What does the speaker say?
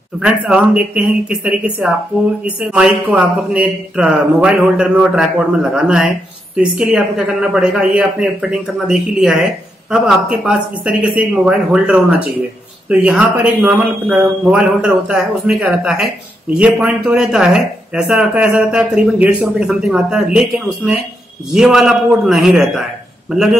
तो फ्रेंड्स, अब हम देखते हैं कि किस तरीके से आपको इस माइक को आपको अपने मोबाइल होल्डर में और ट्राइपॉड में लगाना है। तो इसके लिए आपको क्या करना पड़ेगा, ये आपने फिटिंग करना देख ही लिया है। अब आपके पास इस तरीके से एक मोबाइल होल्डर होना चाहिए। तो यहाँ पर एक normal mobile holder होता है, उसमें क्या रहता है, ये पॉइंट तो रहता है, ऐसा रहता है, करीबन 150 रुपए के समथिंग आता है, लेकिन उसमें ये वाला पोर्ट नहीं रहता है। मतलब जो